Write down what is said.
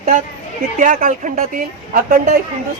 की त्या कालखंडातील अखंड हिंदुस्थान.